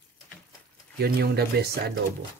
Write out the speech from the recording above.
Yun yung the best sa adobo.